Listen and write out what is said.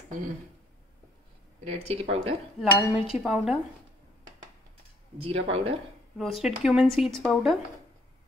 Red chilli powder, लाल मिर्ची powder, जीरा powder, roasted cumin seeds powder.